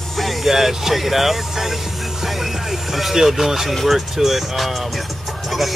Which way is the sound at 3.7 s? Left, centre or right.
Centre.